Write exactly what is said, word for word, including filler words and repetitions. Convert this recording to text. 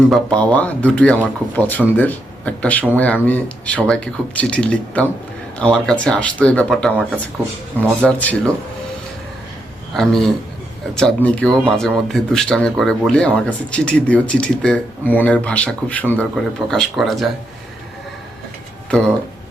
বা পাওয়া দুটোই আমার খুব পছন্দের। একটা সময় আমি সবাইকে খুব চিঠি লিখতাম, আমার কাছে আসতো, এই ব্যাপারটা আমার কাছে খুব মজার ছিল। আমি চাঁদনিকেও মাঝে মধ্যে দুষ্টামি করে বলি, আমার কাছে চিঠি দিও, চিঠিতে মনের ভাষা খুব সুন্দর করে প্রকাশ করা যায়। তো।